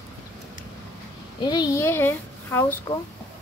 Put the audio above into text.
ये जो ये है हाउस को।